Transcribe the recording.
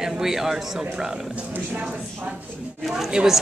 And we are so proud of it. It was